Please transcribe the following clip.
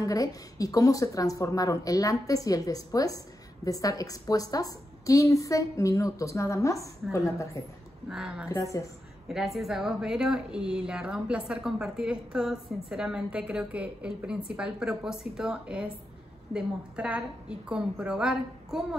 Y cómo se transformaron el antes y el después de estar expuestas 15 minutos nada más con la tarjeta. Nada más. Gracias. Gracias a vos, Vero, y la verdad un placer compartir esto. Sinceramente creo que el principal propósito es demostrar y comprobar cómo